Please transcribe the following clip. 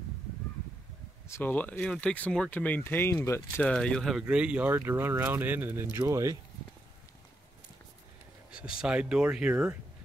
So, you know, it takes some work to maintain, but you'll have a great yard to run around in and enjoy. It's a side door here.